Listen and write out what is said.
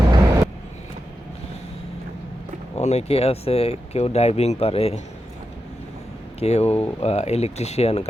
অনেকে আছে, কেউ ড্রাইভিং পারে, কেউ ইলেকট্রিশিয়ান।